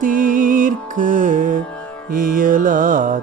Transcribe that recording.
தீர்க்க இயலாத.